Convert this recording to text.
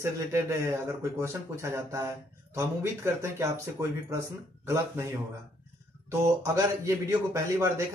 से रिलेटेड अगर कोई क्वेश्चन पूछा जाता है तो हम उम्मीद करते हैं कि आपसे कोई भी प्रश्न गलत नहीं होगा। तो अगर ये वीडियो को पहली बार देख